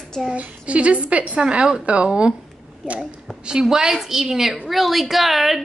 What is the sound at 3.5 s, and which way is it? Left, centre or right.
A woman's voice, centre.